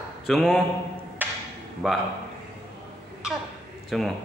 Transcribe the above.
চুমু, বাহ চুমু।